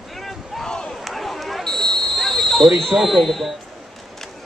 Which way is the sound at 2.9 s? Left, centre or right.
Centre.